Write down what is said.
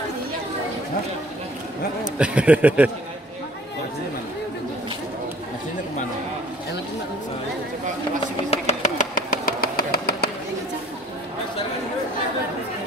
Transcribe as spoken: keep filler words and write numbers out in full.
Nasinya mana? Nasinya kemana?